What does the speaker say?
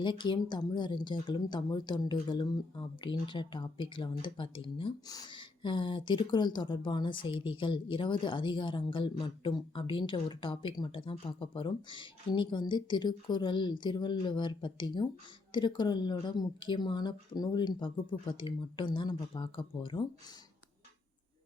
இலக்கியம், தமிழ் அறிஞர்களும் தமிழ் தொண்டுகளும் அப்படின்ற டாப்பிக்கில் வந்து பார்த்திங்கன்னா திருக்குறள் தொடர்பான செய்திகள் 20 அதிகாரங்கள் மட்டும் அப்படின்ற ஒரு டாபிக் மட்டும் தான் பார்க்க போகிறோம். இன்றைக்கி வந்து திருக்குறள், திருவள்ளுவர் பற்றியும் திருக்குறளோட முக்கியமான நூலின் பகுப்பு பற்றியும் மட்டும்தான் நம்ம பார்க்க போகிறோம்.